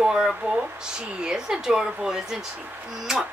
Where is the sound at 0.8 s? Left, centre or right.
Centre.